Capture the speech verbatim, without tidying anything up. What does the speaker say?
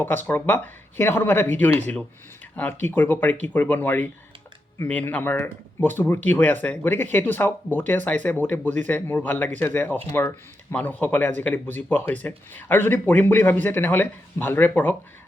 Focus কৰক। বা সেইদিনাখন মই এটা ভিডিঅ' দিছিলোঁ, কি কৰিব পাৰি, কি কৰিব নোৱাৰি, মেইন আমাৰ বস্তুবোৰ কি হৈ আছে। গতিকে সেইটো চাওক, বহুতে চাইছে, বহুতে বুজিছে। মোৰ ভাল লাগিছে যে অসমৰ মানুহসকলে আজিকালি বুজি পোৱা হৈছে। আৰু যদি পঢ়িম বুলি ভাবিছে, তেনেহ'লে ভালদৰে পঢ়ক।